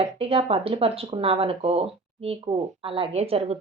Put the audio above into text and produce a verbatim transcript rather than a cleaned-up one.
గట్టిగా పదిలపరుచుకున్నావనుకో, నీకు అలాగే జరుగుతుంది.